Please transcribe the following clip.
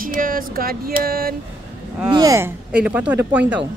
Cheers, Guardian. Ni eh? Eh, lepas tu ada point tau.